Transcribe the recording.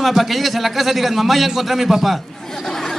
Para que llegues a la casa y digas, mamá, ya encontré a mi papá.